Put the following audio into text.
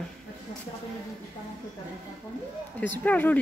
C'est super joli.